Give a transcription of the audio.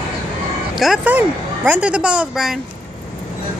Go have fun. Run through the balls, Brian.